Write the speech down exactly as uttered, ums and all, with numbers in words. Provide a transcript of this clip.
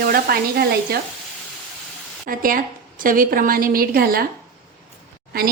एवढं पाणी घालायचं. त्यात चवीप्रमाणे मीठ घाला. आणि.